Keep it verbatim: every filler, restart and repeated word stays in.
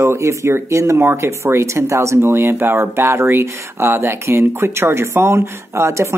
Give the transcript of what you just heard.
If you're in the market for a ten thousand milliamp hour battery uh, that can quick charge your phone, uh, definitely.